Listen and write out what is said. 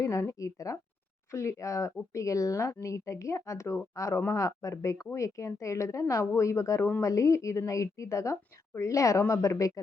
ನಾನು ಈ ಥರ ಫುಲ್ ಉಪ್ಪಿಗೆಲ್ಲ ನೀಟಾಗಿ ಅದ್ರ ಅರೋಮ ಬರಬೇಕು. ಏಕೆ ಅಂತ ಹೇಳಿದ್ರೆ ನಾವು ಇವಾಗ ರೂಮಲ್ಲಿ ಇದನ್ನು ಇಟ್ಟಿದ್ದಾಗ ಒಳ್ಳೆ ಅರೋಮ ಬರಬೇಕಲ್ಲ.